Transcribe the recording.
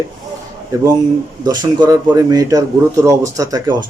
এবং দর্শন করার পরে মেয়েটার গুরুতর অবস্থা, তাকে।